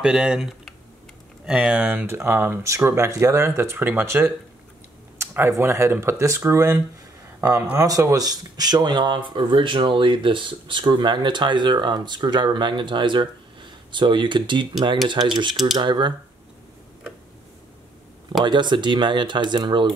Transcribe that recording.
It in and screw it back together. That's pretty much it. I've went ahead and put this screw in. I also was showing off originally this screw magnetizer, screwdriver magnetizer. So you could demagnetize your screwdriver. Well, I guess the demagnetize didn't really